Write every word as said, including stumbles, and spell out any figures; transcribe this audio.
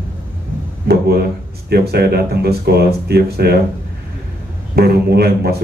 Bahwa setiap saya datang ke sekolah, setiap saya baru mulai masuk.